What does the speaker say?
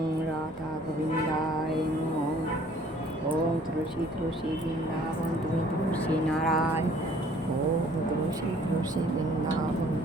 রাধা গোবিন্দায় নমঃ। ওম তুলসী তুলসী বৃন্দাবন তুমি তুলসী নারায়ণ। ওম তুলসী তুলসী বৃন্দাবন।